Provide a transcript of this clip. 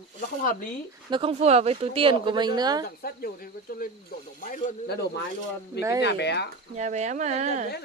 Nó không hợp lý. Nó không phù hợp với túi tiền của mình nữa. Nó đổ mái luôn vì cái nhà bé. Nhà bé mà.